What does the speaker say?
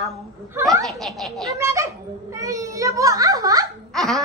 हाँ? ये बुआ अहाँ?